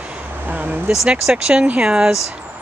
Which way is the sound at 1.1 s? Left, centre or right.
Centre.